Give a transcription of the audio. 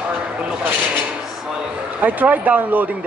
To look at names. I tried downloading.